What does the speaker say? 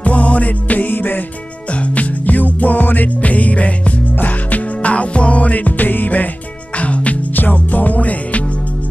Want it, baby. You want it, baby. I want it, baby. Jump on it.